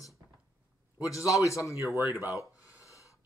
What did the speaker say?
Which is always something you're worried about.